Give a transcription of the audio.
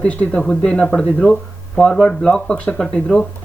ಪ್ರತಿಷ್ಠಿತ ಹುದ್ದೆಯನ್ನು ಪಡೆದಿದ್ರು. Forward block ಪಕ್ಷ ಕಟ್ಟಿದ್ರು.